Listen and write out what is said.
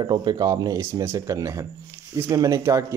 Topic आपने इसमें से करने हैं। इसमें मैंने क्या किया।